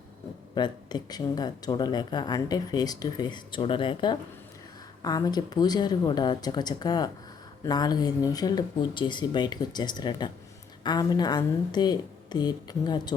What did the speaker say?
ప్రత్యక్షంగా చూడలేక, అంటే face to face చూడలేక, ఆమెకి పూజారి కూడా చకచక 4-5 నిమిషాల్లో పూజ చేసి బయటకు వచ్చేస్తారట. ఆమెను అంతే దీర్ఘంగా.